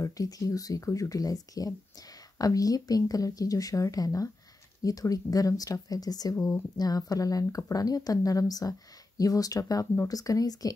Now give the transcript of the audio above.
थी उसी को यूटिलाइज़ किया है। अब ये पिंक कलर की जो शर्ट है ना, ये थोड़ी गर्म स्टफ़ है, जैसे वो फलालैन कपड़ा नहीं होता नरम सा, ये वो स्टफ़ है। आप नोटिस करें इसके।